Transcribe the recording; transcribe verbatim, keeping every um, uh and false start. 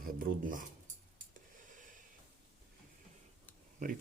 Trochę brudna. No i